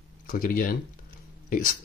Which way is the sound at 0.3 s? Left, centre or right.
Left.